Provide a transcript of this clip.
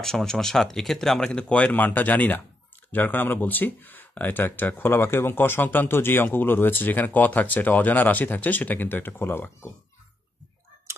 সমান সমান 7। এক্ষেত্রে আমরা কিন্তু কয়ের মানটা জানি না, যার কারণে আমরা বলছি এটা একটা খোলা বাক্য। এবং ক সংক্রান্ত যে অঙ্কগুলো রয়েছে যেখানে ক থাকছে, এটা অজানা রাশি থাকছে, সেটা কিন্তু একটা খোলা বাক্য।